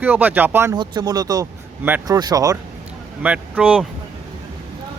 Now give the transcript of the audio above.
Tokyo বা Japan হচ্ছে মূলত মেট্রোর শহর। মেট্রো।